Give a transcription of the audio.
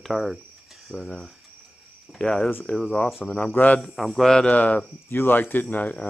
Tired. But yeah, it was awesome, and I'm glad you liked it, and I